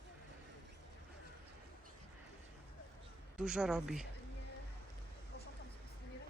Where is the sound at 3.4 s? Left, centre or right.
Centre.